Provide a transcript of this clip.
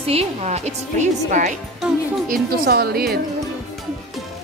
See, it's freeze, right? Into solid.